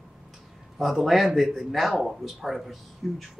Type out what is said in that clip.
The land that they now own was part of a huge